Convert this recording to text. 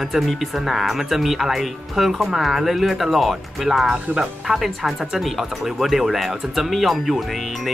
มันจะมีปริศนา มันจะมีอะไรเพิ่มเข้ามาเรื่อยๆตลอดเวลา คือแบบถ้าเป็นฉันฉันจะหนีออกจากริเวอร์เดลแล้ว ฉันจะไม่ยอมอยู่ใน